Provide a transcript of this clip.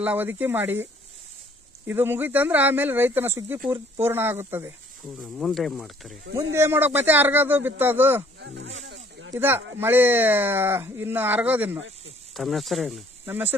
ಎಲ್ಲ ಒದಕಿ ಮಾಡಿ ಇದು ಮುಗೀತಂದ್ರೆ ಆಮೇಲೆ ರೈತನ ಸುಗ್ಗಿ ಪೂರ್ಣ ಆಗುತ್ತದೆ. ಪೂರ್ಣ ಮುಂದೆ ಏನ್ ಮಾಡ್ತಾರೆ? ಮುಂದೆ ಏನ್ ಮಾಡೋಕ್, ಮತ್ತೆ ಅರ್ಗೋದು ಬಿತ್ತೋದು, ಇದ ಮಳೆ ಇನ್ನು ಅರ್ಗೋದಿನ್ನು. ತಮ್ಮ ಹೆಸರೇನು? ನಮ್ಮ ಹೆಸರು.